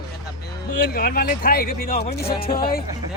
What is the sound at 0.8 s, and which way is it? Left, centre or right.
Speech, left.